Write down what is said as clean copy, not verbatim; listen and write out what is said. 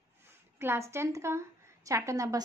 Class 10th का chapter number